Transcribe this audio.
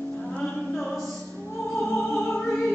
And a story.